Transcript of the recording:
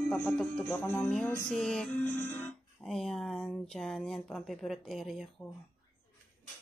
Papatugtog ako ng music. Ayan, dyan. Yan po ang favorite area ko.